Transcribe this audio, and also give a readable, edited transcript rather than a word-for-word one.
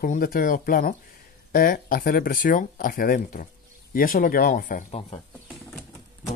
Con un destornillador plano es hacerle presión hacia adentro. Y eso es lo que vamos a hacer. Entonces,